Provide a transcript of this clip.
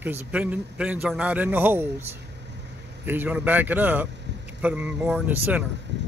Because the pins are not in the holes. He's going to back it up, put them more in the center.